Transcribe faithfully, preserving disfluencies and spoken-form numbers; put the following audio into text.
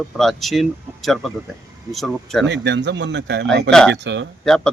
प्राचीन उपचार पद्धत आहे, निसर्गोपचार. नाही, त्यांचं म्हणणं काय ऐका. महापालिकेचं? त्या.